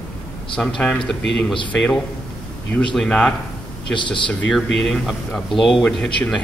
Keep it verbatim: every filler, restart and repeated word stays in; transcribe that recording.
Sometimes the beating was fatal, usually not, just a severe beating. A, a blow would hit you in the